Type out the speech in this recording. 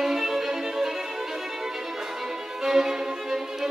(no speech)